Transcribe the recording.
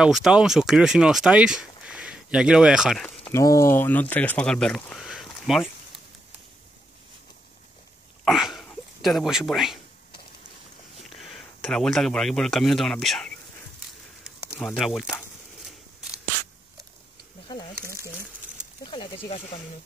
Haya gustado, suscribiros si no lo estáis. Y aquí lo voy a dejar. No, no traigas para acá el perro, ¿vale? Ya te puedes ir por ahí. Date la vuelta, que por aquí por el camino te van a pisar. No, date la vuelta. Déjala, si no tiene. Déjala que siga su camino.